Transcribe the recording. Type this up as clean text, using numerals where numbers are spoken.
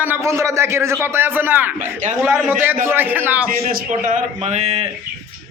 না বন্ধুরা, দেখেন ওই যে কথাই আছে না, পোলার মতো এক জোড়াই না। জিএনএস পটার মানে।